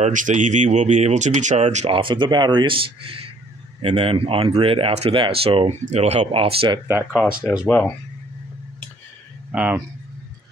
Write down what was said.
The EV will be able to be charged off of the batteries and then on grid after that. So it'll help offset that cost as well.